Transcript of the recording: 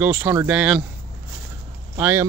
Ghost Hunter Dan. I am